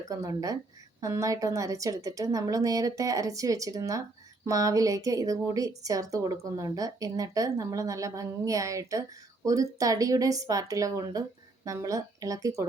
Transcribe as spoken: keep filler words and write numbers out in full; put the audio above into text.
എടുക്കുന്നുണ്ട്. നന്നായിട്ടൊന്ന് അരച്ചെടുത്തിട്ട് നമ്മൾ നേരത്തെ അരച്ച് വെച്ചിരുന്ന മാവിലേക്ക് ഇതുകൂടി ചേർത്ത് കൊടുക്കുന്നുണ്ട്. എന്നിട്ട് നമ്മൾ നല്ല ഭംഗിയായിട്ട് ഒരു തടിയുടെ സ്പാറ്റുല കൊണ്ട് നമ്മൾ ഇളക്കി കൊടുക്കും.